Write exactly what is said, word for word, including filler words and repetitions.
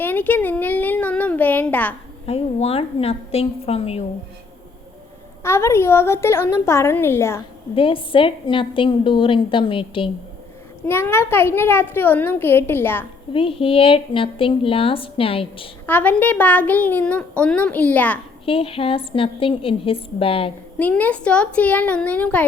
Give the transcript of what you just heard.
എനിക്ക് നിന്നിൽ നിന്നൊന്നും വേണ്ട. I want nothing from you. അവർ യോഗത്തിൽ ഒന്നും പറഞ്ഞില്ല. They said nothing during the meeting. ഞങ്ങൾ കഴിഞ്ഞ രാത്രി ഒന്നും കേട്ടില്ല. We heard nothing last night. അവന്റെ ബാഗിൽ നിന്നും ഒന്നും ഇല്ല. He has nothing in his bag. നിന്നെ സ്റ്റോപ്പ് ചെയ്യാൻ ഒന്നിനും.